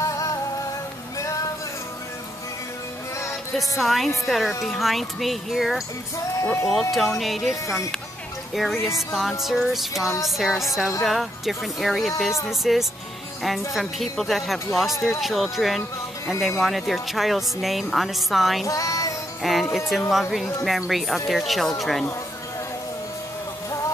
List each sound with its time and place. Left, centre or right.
0.0 s music: left
3.5 s a woman's voice: centre
6.4 s speech: left
6.7 s a woman's voice: centre
8.5 s a woman's voice: centre
18.7 s music: left
19.4 s a woman's voice: centre